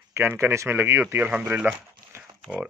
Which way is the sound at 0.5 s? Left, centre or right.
Right.